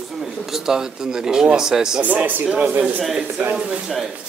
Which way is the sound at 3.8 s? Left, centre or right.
Centre.